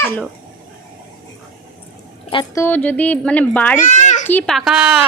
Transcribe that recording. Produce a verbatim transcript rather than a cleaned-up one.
হলো। এত যদি মানে বাড়িতে কি পাকা।